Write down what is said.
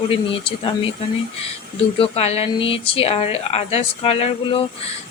করে নিয়েছে। তো আমি এখানে দুটো কালার নিয়েছি, আর আদার্স কালারগুলো।